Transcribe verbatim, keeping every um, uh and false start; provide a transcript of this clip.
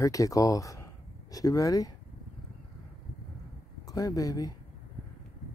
Her kick off. She ready? Go ahead, baby.